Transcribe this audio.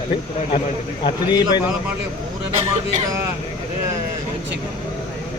ಅಥಣಿ. ಭಾಳ ಮಾಡಲಿ, ಮೂರನೇ ಮಾಡಿದೆ ಈಗ ಅದೇ ಹೆಚ್ಚಿಗೆ.